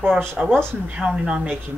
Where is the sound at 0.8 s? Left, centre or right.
Centre.